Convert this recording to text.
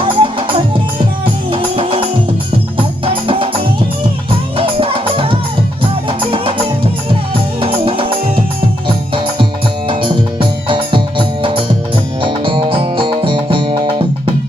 காதல் கொண்டேனடி. கற்கண்டு நீ கையில் வந்தா கடிச்சு திம்பினடி.